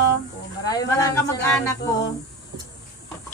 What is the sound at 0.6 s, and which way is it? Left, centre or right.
Speech, centre.